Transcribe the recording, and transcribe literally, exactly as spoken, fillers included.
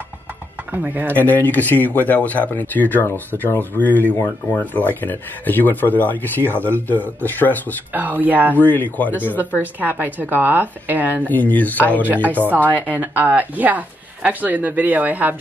Oh my God. And then you can see what that was happening to your journals. The journals really weren't weren't liking it. As you went further down, you can see how the, the, the stress was Oh yeah. really quite a bit. This is the first cap I took off, and And you saw it and you I, I thought. saw it, and uh, yeah, actually in the video I have